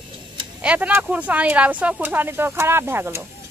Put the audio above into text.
एतना खुरसानी रहा, सब खुरसानी तो खराब भए गेलो।